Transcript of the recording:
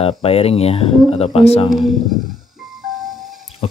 Pairing ya, atau pasang.